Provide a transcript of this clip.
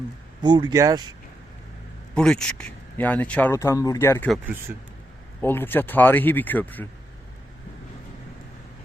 Burger Bridge, yani Charlottenburger Köprüsü. Oldukça tarihi bir köprü.